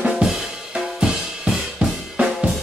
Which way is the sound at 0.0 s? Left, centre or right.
Centre.